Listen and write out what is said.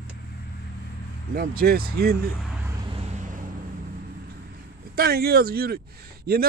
And I'm just hitting it. The thing is, you